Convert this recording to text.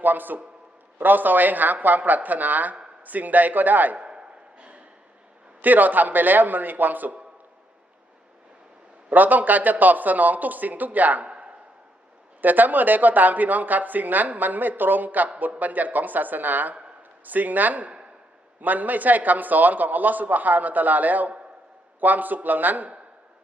ความสุข เราแสวงหาความปรารถนาสิ่งใดก็ได้ ที่เราทำไปแล้วมันมีความสุข เราต้องการจะตอบสนองทุกสิ่งทุกอย่าง แต่ถ้าเมื่อใดก็ตามพี่น้องครับ สิ่งนั้นมันไม่ตรงกับบทบัญญัติของศาสนา สิ่งนั้นมันไม่ใช่คำสอนของอัลลอฮฺซุบฮานะฮูวะตะอาลาแล้ว ความสุขเหล่านั้น